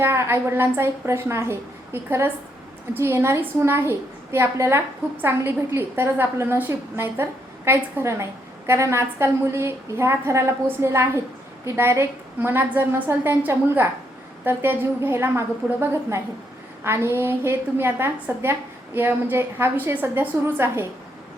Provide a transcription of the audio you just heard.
आईवडिलांचा एक प्रश्न आहे की खरंच जी येणारी सून आहे ती आपल्याला खूप चांगली भेटली तरच आपलं नशीब, नाहीतर काहीच खरं नाही. कारण आजकाल मुली ह्या थराला पोचलेल्या आहेत की डायरेक्ट मनात जर नसेल त्यांच्या मुलगा तर त्या जीव घ्यायला मागं पुढं बघत नाहीत. आणि हे तुम्ही आता सध्या म्हणजे हा विषय सध्या सुरूच आहे.